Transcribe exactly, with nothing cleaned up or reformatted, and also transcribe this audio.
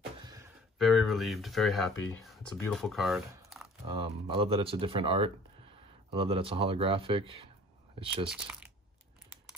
Very relieved, very happy. It's a beautiful card. Um, I love that it's a different art. I love that it's a holographic. It's just